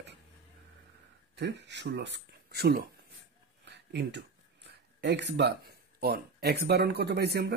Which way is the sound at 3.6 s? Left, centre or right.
Right.